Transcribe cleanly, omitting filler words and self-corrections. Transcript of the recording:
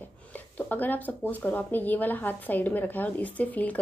तो अगर आप सपोज करो आपने ये वाला हाथ साइड में रखा है और इससे फील।